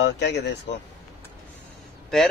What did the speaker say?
क्या कहते हैं इसको, पैर।